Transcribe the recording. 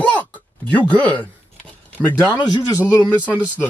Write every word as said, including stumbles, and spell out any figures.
Buck! You good. McDonald's, you just a little misunderstood.